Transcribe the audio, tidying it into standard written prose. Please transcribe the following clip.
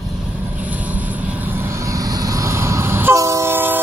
(no speech)